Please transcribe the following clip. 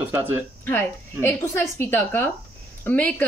2つ。 Հայ, երկուսն էլ սպիտակ է։ Մեկը։